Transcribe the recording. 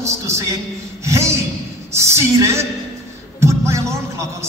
To saying, "Hey, Siri, put my alarm clock on."